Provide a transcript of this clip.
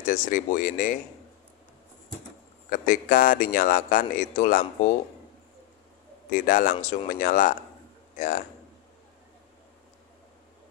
C1000 ini ketika dinyalakan itu lampu tidak langsung menyala ya.